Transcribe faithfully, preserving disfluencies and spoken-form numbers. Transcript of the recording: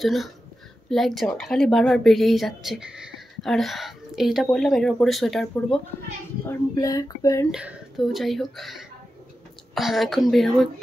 জন্য ব্ল্যাক জামাটা খালি বারবার বেরিয়েই যাচ্ছে। আর এইটা পরলাম, এটার ওপরে সোয়েটার পরবো আর ব্ল্যাক প্যান্ট। তো যাই হোক, এখন বেরোবো।